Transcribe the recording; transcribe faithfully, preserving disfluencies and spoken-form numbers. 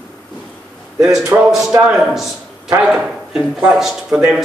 There is twelve stones taken and placed for them.